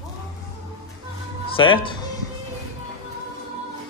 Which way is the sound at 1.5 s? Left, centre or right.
Centre.